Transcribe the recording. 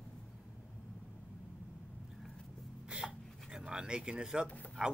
Am I making this up? I